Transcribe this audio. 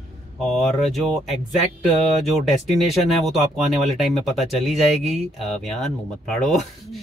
और जो एग्जैक्ट जो डेस्टिनेशन है वो तो आपको आने वाले टाइम में पता चली जाएगी। अभियान मुंह मत फाड़ो।